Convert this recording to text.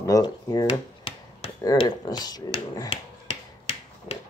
Note here. Very frustrating.